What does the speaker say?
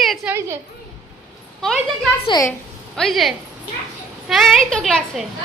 ওই যে, ওই যে গ্লাসে, ওই যে, হ্যাঁ এই তো গ্লাসে।